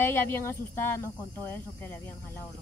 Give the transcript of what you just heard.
Ella bien asustada nos contó eso, que le habían jalado los